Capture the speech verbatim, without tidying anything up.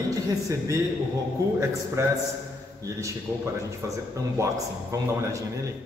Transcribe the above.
De receber o Roku Express e ele chegou para a gente fazer unboxing. Vamos dar uma olhadinha nele?